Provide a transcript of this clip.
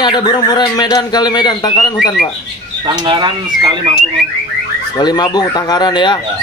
Ada burung murai Medan kali Medan, tangkaran hutan Pak. Tanggaran sekali mampu. Sekali mabung tangkaran ya.